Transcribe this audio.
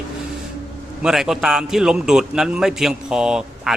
เมื่อไหร่ก็ตามที่ลมดูดนั้นไม่เพียงพออาจ